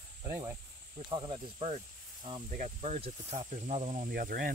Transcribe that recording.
But anyway, we were talking about this bird. They got the birds at the top. There's another one on the other end.